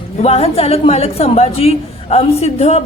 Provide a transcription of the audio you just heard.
वाहन चालक मालक संभाजी अमसिद्ध.